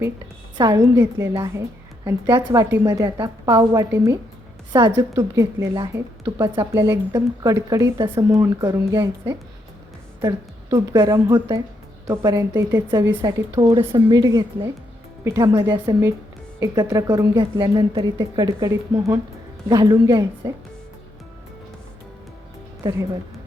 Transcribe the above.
पीठ चाळून घेतलेलं आहे आणि त्याच वाटीमध्ये आता पाव वाटी मी साजूक तूप घेतलेलं आहे. तुपाचं आपल्याला एकदम कडकडीत असं मोहन करून घ्यायचं आहे. तर तूप गरम होतं आहे तोपर्यंत इथे चवीसाठी थोडंसं मीठ घेतलं आहे. पिठामध्ये असं मीठ एकत्र करून घेतल्यानंतर इथे कडकडीत मोहन घालून घ्यायचं आहे. तर हे बघा.